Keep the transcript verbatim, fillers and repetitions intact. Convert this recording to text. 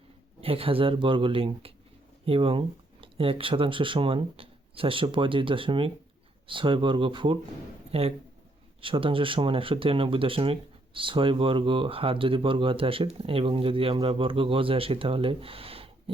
এক হাজার বর্গ লিঙ্ক এবং এক শতাংশ সমান চারশো পঁয়ত্রিশ দশমিক ছয় বর্গ ফুট, এক শতাংশ সমান একশো তিরানব্বই দশমিক ছয় বর্গ হাত যদি বর্গ হাতে আসে, এবং যদি আমরা বর্গ গজে আসি তাহলে।